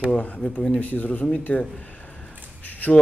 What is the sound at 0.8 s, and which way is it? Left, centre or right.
Speech, left.